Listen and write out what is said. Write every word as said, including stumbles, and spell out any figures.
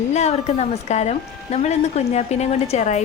എല്ലാവർക്കും നമസ്കാരം. നമ്മളിന്ന് കുഞ്ഞാപ്പിനെ കൊണ്ട് ചെറായി.